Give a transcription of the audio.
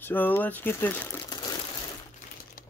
So let's get this.